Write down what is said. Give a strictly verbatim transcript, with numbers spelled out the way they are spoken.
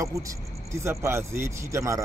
Kuti tisapaze tichiita mara.